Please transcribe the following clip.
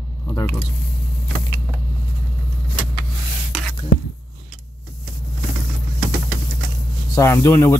Oh, there it goes. Okay. Sorry, I'm doing it with